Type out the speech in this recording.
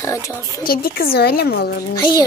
Tacı olsun. Kedi kız öyle mi olur? Hayır.